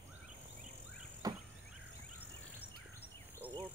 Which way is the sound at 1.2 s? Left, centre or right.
Centre.